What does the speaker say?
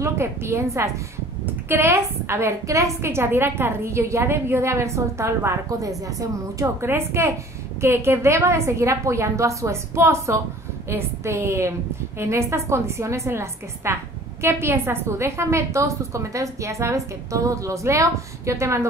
Lo que piensas. ¿Crees, a ver, crees que Yadhira Carrillo ya debió de haber soltado el barco desde hace mucho? ¿Crees que deba de seguir apoyando a su esposo en estas condiciones en las que está? ¿Qué piensas tú? Déjame todos tus comentarios, que ya sabes que todos los leo. Yo te mando